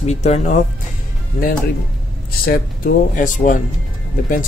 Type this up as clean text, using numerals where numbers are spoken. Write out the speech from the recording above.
Be turned off and then set to S1. Depends.